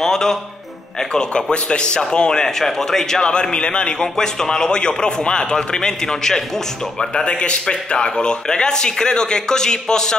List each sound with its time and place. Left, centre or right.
0.0 s speech: centre
3.5 s a man's voice: left
7.2 s a man's voice: left